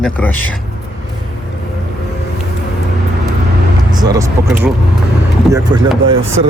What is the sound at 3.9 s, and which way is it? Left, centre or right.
Speech, centre.